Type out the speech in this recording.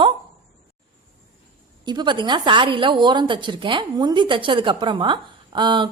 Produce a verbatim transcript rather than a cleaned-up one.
இப்போ பார்த்தீங்கன்னா சாரியில் ஓரம் தச்சிருக்கேன். முந்தி தைச்சதுக்கு அப்புறமா.